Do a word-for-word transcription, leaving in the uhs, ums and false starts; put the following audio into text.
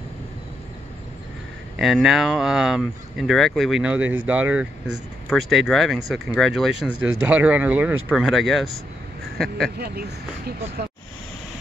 And now, um, indirectly, we know that his daughter is first day driving, so congratulations to his daughter on her learner's permit, I guess. We've had these people come.